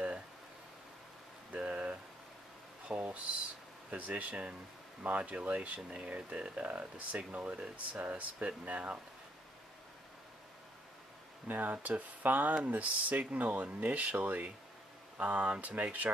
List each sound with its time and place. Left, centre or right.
1.5 s a sound: right
3.9 s speech: right
11.4 s speech: right